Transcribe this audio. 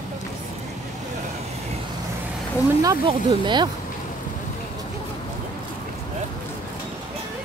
ومنا bord de mer.